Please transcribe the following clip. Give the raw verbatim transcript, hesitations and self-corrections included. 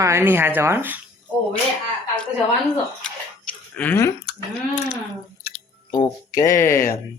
નહીં, હા, જવાનું. ઓવે, આ કાલ તો જવાનું છે. હમ. હમ. ઓકે.